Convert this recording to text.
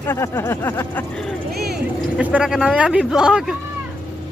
Espero que no vea mi vlog.